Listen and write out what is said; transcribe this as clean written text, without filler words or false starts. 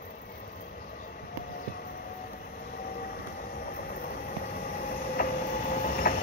(no speech)